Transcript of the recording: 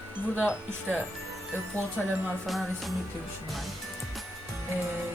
Burada işte Polat Alemdar falan resim yüklemişim ben.